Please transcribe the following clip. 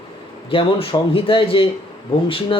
যেমন সংহিতায় যে বংশীনাদ।